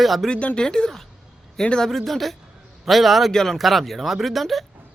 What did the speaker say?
అభివృద్ధి అంటే ఏంటిదిరా? ఏంటిది అభివృద్ధి అంటే? ప్రజల ఆరోగ్యాలను ఖరాబ్ చేయడం అభివృద్ధి అంటే?